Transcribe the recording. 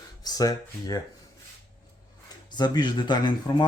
Все є. За більш детальну інформацію.